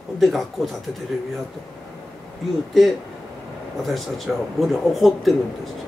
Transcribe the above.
ほんで学校建ててるんやと言うて、私たちはもの怒ってるんです。